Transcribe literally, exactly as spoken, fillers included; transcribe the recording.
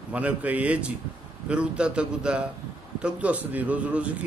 మన యొక్క ఏజ్ పెరుగుతా తగ్గుతా తగ్గుతూ వస్తుంది రోజు రోజుకి.